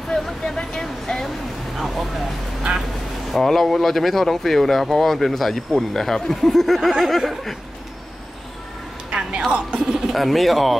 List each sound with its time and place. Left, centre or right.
0.1 s a sound: centre
1.8 s speech: centre
3.3 s speech: centre
9.5 s speech: right
9.9 s speech: centre